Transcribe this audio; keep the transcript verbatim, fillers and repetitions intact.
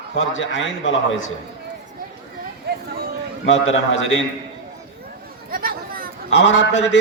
ফরজে আইন বলা হয়েছে। মুহতারাম হাজিরিন, আমার আপনার যদি।